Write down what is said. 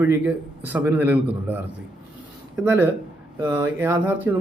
വഴിയൊക്കെ സഭയിൽ നിലനിൽക്കുന്നുണ്ട് യഥാർത്ഥത്തിൽ. എന്നാൽ യാഥാർത്ഥ്യം.